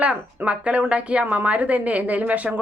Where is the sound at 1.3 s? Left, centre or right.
Right.